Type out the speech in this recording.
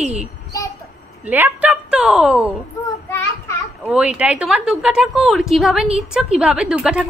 Laptop তো। ওইটাই তোমার দুর্গা ঠাকুর। কিভাবে নিচ্ছ, কিভাবে দুর্গা ঠাকুর?